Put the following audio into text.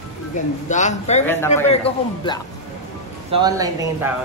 Ganda. Pero prefer Maganda, maganda. ko kung black. Sa online tingin tayo.